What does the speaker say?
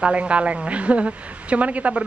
Kaleng-kaleng. Cuman kita berdua.